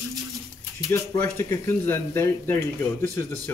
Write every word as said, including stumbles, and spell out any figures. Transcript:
She just brushed the cocoons and there, there you go. This is the silk.